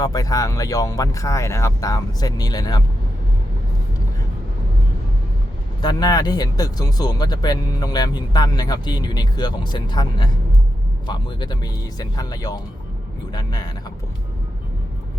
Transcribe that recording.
ไปทางระยองบ้านค่ายนะครับ ตามเส้นนี้เลยนะครับ ด้านหน้าที่เห็นตึกสูงๆ ก็จะเป็นโรงแรมฮิลตันนะครับ ที่อยู่ในเครือของเซ็นทรัลนะ ขวามือก็จะมีเซ็นทรัลระยองอยู่ด้านหน้านะครับผม